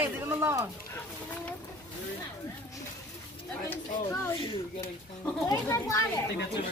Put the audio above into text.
Leave him alone. Where's my water?